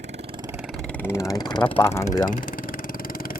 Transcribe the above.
นี่ไงครับปลาหางเหลือง